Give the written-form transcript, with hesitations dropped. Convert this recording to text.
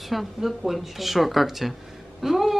Все. Закончила. Что, как тебе? Ну,